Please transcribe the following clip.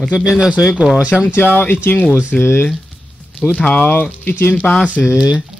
我这边的水果，香蕉1斤50，葡萄1斤80。